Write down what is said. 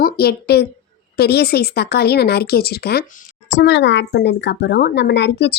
8 பெரிய சைஸ் தக்காளியும் நான் நறுக்கி வச்சுருக்கேன். பச்சை மிளகாய் ஆட் பண்ணதுக்கப்புறம் நம்ம நறுக்கி வச்சு.